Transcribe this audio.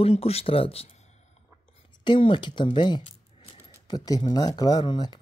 Incrustados. Tem uma aqui também, para terminar, claro, né?